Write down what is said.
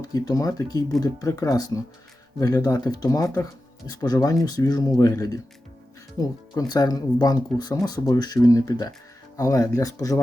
Томат, який буде прекрасно виглядати в томатах і споживанні в свіжому вигляді. Ну, консерв в банку, само собою, що він не піде. Але для споживання.